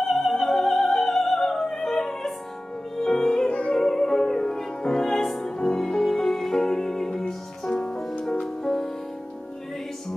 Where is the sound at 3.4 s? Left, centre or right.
Left.